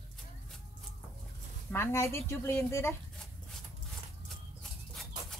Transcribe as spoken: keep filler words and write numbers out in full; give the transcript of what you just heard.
ម៉ានថ្ងៃទៀតជួបលៀងទៀតណា។